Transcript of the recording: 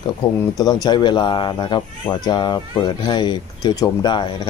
ก็คงจะต้องใช้เวลานะครับกว่าจะเปิดให้เที่ยวชมได้นะครับ